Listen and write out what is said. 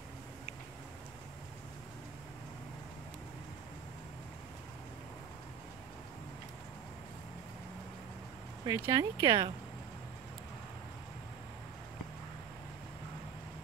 Where'd Johnny go?